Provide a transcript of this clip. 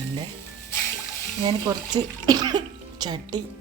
ഞാൻ കുറച്ച് ചട്ടി.